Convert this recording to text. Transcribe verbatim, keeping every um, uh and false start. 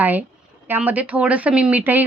आहे. त्यामध्ये थोडंसं मी मीठही.